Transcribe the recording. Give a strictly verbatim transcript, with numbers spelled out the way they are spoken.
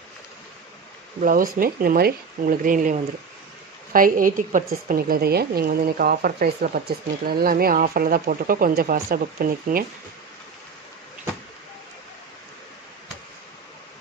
ப்ளவுஸுமே இந்த மாதிரி உங்களுக்கு க்ரீன்லேயே வந்துடும். ஃபைவ் எயிட்டிக்கு பர்ச்சேஸ் பண்ணிக்கலாம். இதையே நீங்கள் வந்து இன்றைக்கி ஆஃபர் ப்ரைஸில் பர்ச்சேஸ் பண்ணிக்கலாம். எல்லாமே ஆஃபரில் தான் போட்டிருக்கோம். கொஞ்சம் ஃபாஸ்ட்டாக புக் பண்ணிக்கோங்க.